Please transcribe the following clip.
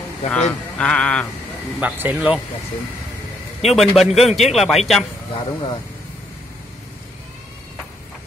Bạc xịn luôn. Bạc xịn. Như bình bình cứ một chiếc là 700. Dạ đúng rồi.